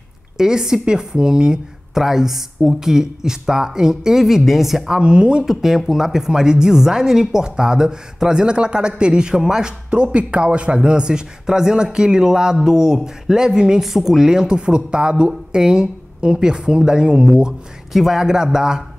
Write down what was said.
Esse perfume traz o que está em evidência há muito tempo na perfumaria designer importada, trazendo aquela característica mais tropical às fragrâncias, trazendo aquele lado levemente suculento, frutado em um perfume da linha Humor, que vai agradar.